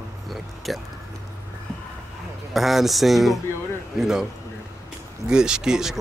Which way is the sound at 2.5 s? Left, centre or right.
Centre.